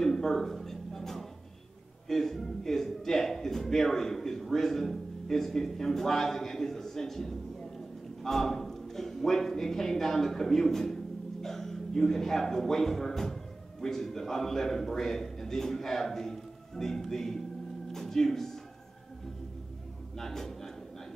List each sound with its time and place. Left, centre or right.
0.0 s a sound: centre
2.0 s a man's voice: centre
20.2 s speech: centre